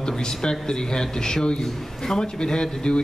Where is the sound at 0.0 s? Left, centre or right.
Centre.